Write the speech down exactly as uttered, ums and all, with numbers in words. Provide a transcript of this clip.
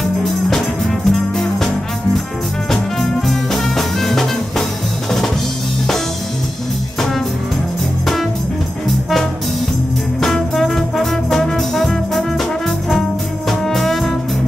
(no speech)